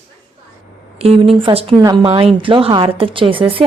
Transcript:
Evening first మా ఇంట్లో హారతి చేసేసి.